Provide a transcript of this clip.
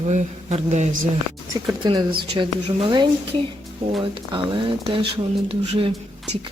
В Ардезі. Ці картини зазвичай дуже маленькі, от, але теж вони дуже цікаві.